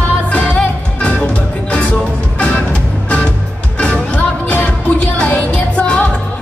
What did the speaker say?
Nebo tak něco. Hlavně udělej něco.